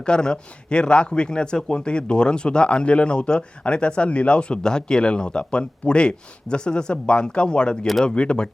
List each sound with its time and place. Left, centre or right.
0.0 s speech: centre